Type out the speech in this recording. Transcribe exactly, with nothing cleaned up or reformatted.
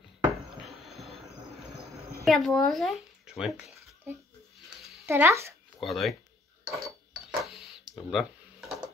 Ja włożę. Trzymaj. Teraz? Wkładaj. Dobra.